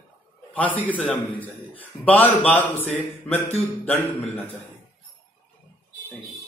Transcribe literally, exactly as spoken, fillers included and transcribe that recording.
फांसी की सजा मिलनी चाहिए, बार बार उसे मृत्यु दंड मिलना चाहिए। Thank you.